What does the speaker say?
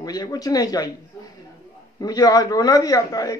मुझे कुछ नहीं चाहिए। मुझे आज रोना भी आता है।